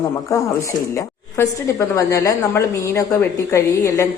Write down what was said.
നമുക്ക് ആവശ്യമില്ല. First tip എന്ന് പറഞ്ഞാൽ നമ്മൾ മീനൊക്കെ വെട്ടി കഴുകി എല്ലാം.